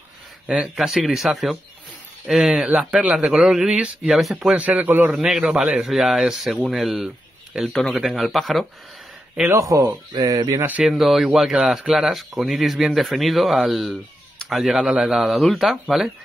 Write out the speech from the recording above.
Casi grisáceo. Las perlas de color gris y a veces pueden ser de color negro, ¿vale? Eso ya es según el tono que tenga el pájaro. El ojo viene siendo igual que las claras, con iris bien definido al llegar a la edad adulta, ¿vale?